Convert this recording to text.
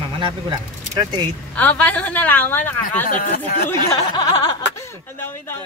Ma'am, hanapin ko lang. 38. Ah, paano mo nalaman? Nakakasar ko si Kuya. Ang dami-dami.